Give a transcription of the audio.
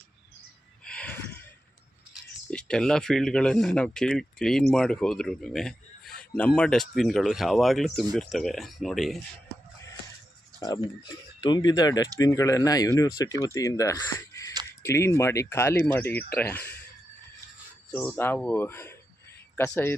ಇಷ್ಟೆಲ್ಲ ಫೀಲ್ಡ್ಗಳನ್ನು ನಾವು ಕ್ಲೀನ್ ಮಾಡಿ ಹೋದ್ರೂ ನಮ್ಮ ಡಸ್ಟ್ಬಿನ್ಗಳು ಯಾವಾಗಲೂ ತುಂಬಿರ್ತವೆ ನೋಡಿ. ತುಂಬಿದ ಡಸ್ಟ್ಬಿನ್ಗಳನ್ನು ಯೂನಿವರ್ಸಿಟಿ ವತಿಯಿಂದ ಕ್ಲೀನ್ ಮಾಡಿ ಖಾಲಿ ಮಾಡಿ ಇಟ್ಟರೆ, ಸೊ ನಾವು ಕಸ.